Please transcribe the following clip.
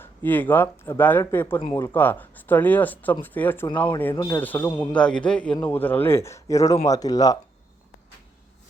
ಈಗ ballot paper ಮೂಲಕ ಸ್ಥಳೀಯ ಸಂಸ್ಥೆಯ ಚುನಾವಣೆಯನ್ನು ನಡೆಸಲು ಮುಂದಾಗಿದೆ ಎನ್ನುವುದರಲ್ಲಿ ಎರಡು ಮಾತಿಲ್ಲ.